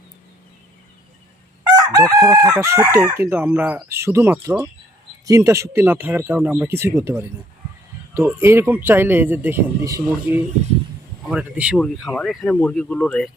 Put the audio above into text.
দক্ষতা থাকা সত্ত্বেও কিন্তু আমরা শুধুমাত্র চিন্তা শক্তি না থাকার কারণে আমরা কিছুই করতে পারি না। তো এইরকম চাইলে যে দেখেন দেশি মুরগি, আমার একটা দেশি মুরগির খামার, এখানে মুরগিগুলো।